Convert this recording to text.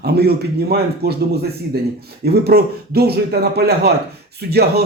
А ми його піднімаємо в кожному засіданні. І ви продовжуєте наполягати. Суддя.